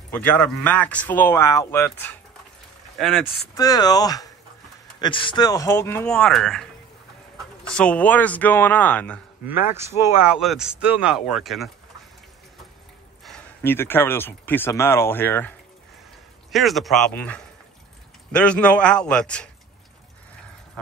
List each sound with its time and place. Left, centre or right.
0.1 s speech: centre
3.5 s speech: centre
9.5 s speech: centre
13.2 s speech: centre
16.5 s speech: centre